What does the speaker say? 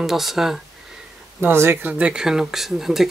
Omdat ze dan zeker dik genoeg